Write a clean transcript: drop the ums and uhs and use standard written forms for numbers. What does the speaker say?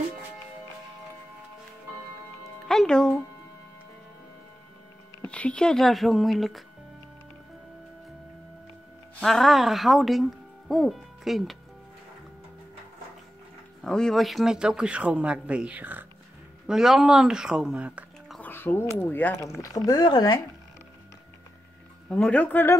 Hallo. Wat zit jij daar zo moeilijk? Een rare houding. Oeh, kind. Oh, je was met ook een schoonmaak bezig. Jullie allemaal aan de schoonmaak. Ach zo, ja, dat moet gebeuren, hè. Dat moet ook wel een